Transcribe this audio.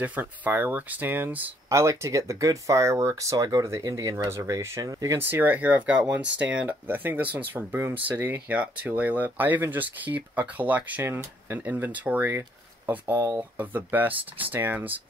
Different fireworks stands. I like to get the good fireworks, so I go to the Indian reservation. You can see right here I've got one stand. I think this one's from Boom City. Yeah, Tulalip. I even just keep a collection, an inventory of all of the best stands.